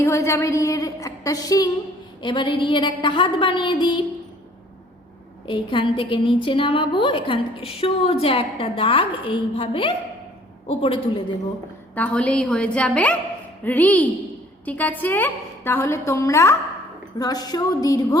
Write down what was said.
হয়ে যাবে রিয়ের একটা শিং। এবারে রিয়ের একটা হাত বানিয়ে দিই। এইখান থেকে নিচে নামাবো, এখান থেকে সোজা একটা দাগ এইভাবে উপরে তুলে দেব, তাহলেই হয়ে যাবে রি। ঠিক আছে? তাহলে তোমরা হ্রস্ব দীর্ঘ।